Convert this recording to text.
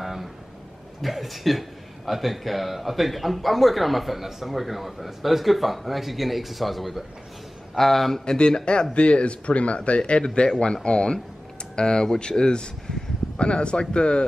But yeah, I think I'm working on my fitness. I'm working on my fitness, but it's good fun. I'm actually getting to exercise a wee bit. And then out there is pretty much, they added that one on, which is, I know, it's like the